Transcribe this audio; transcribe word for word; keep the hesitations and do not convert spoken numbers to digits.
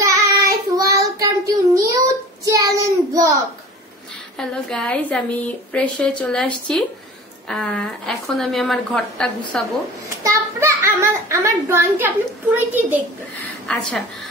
Guys, welcome to new channel vlog. Hello guys, আমি fresh হয়ে চলে আসছি। এখন আমি আমার ঘরটা গুছাবো, তারপরে আমার আমার ড্রয়িংটা আপনি পুরোটি দেখবেন। আচ্ছা।